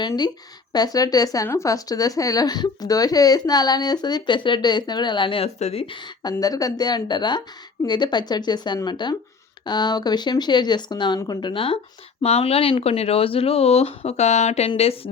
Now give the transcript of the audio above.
చూడండి, పెసరట్టు వేసాను. ఫస్ట్ దోశ ఇలా దోశ వేసినా అలానే వస్తుంది, పెసరట్టు వేసినా కూడా అలానే వస్తుంది. అందరికి అంతే అంటారా? ఇంకైతే పచ్చడి చేశాను అనమాట. ఒక విషయం షేర్ చేసుకుందాం అనుకుంటున్నా. మామూలుగా నేను కొన్ని రోజులు ఒక 10 డేస్.